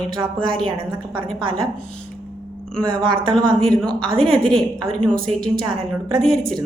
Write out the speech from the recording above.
ട്രാപ്പുകാരിയാണ് എന്നൊക്കെ പറഞ്ഞ് പല വാർത്തകൾ വന്നിരുന്നു. അതിനെതിരെ അവർ ന്യൂസ് 18 ചാനലിനോട് പ്രതികരിച്ചിരുന്നു.